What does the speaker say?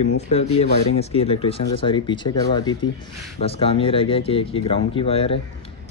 Remove कर दी है wiring इसकी, इलेक्ट्रिशियन से सारी पीछे करवा दी थी। बस काम ये रह गया कि एक ये ग्राउंड की वायर है।